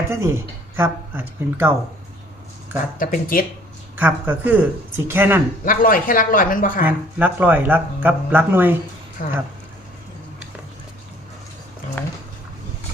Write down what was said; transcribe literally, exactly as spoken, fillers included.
จังซี่ครับ อาจจะเป็นเก้า ก็ อาจจะเป็นเจ็ด ครับก็คือสิแค่นั้น ลักลอยแค่ลักลอยแมันบ่ค่ะ แม่นหลักร้อยหลักกับหลักหน่วย ค่ะ ครับ อ๋อ